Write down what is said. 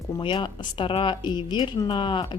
Моя стара і вірна.